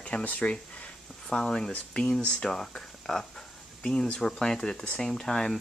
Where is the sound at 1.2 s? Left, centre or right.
Centre.